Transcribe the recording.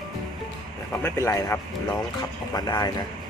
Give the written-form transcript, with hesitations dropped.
แต่ก็ไม่เป็นไรนะครับ น้องขับออกมาได้นะ